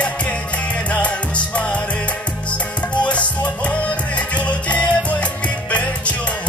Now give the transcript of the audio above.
Que llena los mares, pues tu amor yo lo llevo en mi pecho.